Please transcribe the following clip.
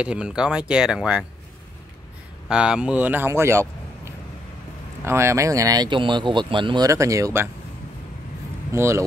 Thì mình có mái che đàng hoàng, mưa nó không có dột. Mấy ngày nay chung khu vực mình mưa rất là nhiều các bạn, mưa lũ.